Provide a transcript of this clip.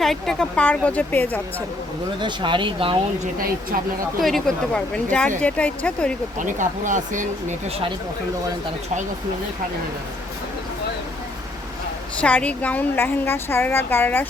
60 টাকা পার গজে পেয়ে যাচ্ছেন। ওগুলোতে শাড়ি, গাউন যেটা ইচ্ছা আপনারা তৈরি করতে পারবেন, যার যেটা ইচ্ছা তৈরি করতে পারবেন। অনেক কাপড় আছেন নেটের শাড়ি পছন্দ করেন, তারা 6 গজ নিলে শাড়ি হয়ে যাবে। শাড়ি, গাউন, লেহেঙ্গা, সারারা, গারারা।